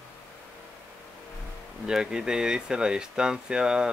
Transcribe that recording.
Y aquí te dice la distancia,